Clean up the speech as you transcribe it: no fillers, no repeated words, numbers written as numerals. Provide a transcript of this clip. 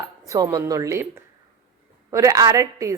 ചുമന്നുള്ളി, ഒരു അര.